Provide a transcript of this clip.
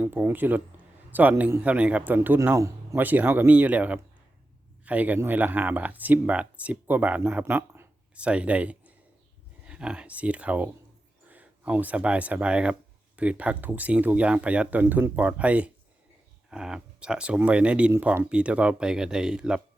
ผงชูรสช้อนหนึ่งเท่านี้ครับต้นทุนเฮาหัวเชื้อเฮาก็มีอยู่แล้วครับ ไข่ก็หน่วยละ5 บาท10 บาท10กว่าบาทนะครับเนาะใส่ได้ สีดเขา เอาสบายสบายครับ พืชผักทุกสิ่งทุกอย่างประหยัดต้นทุนปลอดภัย สะสมไว้ในดินพร้อมปีต่อๆไปก็ได้รับ